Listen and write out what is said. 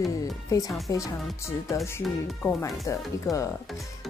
非常非常值得去购买的一个。